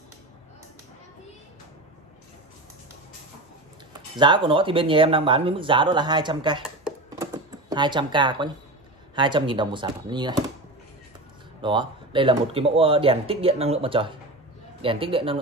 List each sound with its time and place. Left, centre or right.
4.2 s speech: centre
7.7 s speech: centre
11.6 s speech: centre